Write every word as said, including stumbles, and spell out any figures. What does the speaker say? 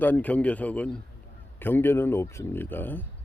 단 경계석은 경계는 없습니다.